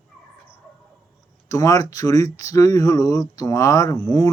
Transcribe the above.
তোমার চরিত্রই হলো তোমার মূল।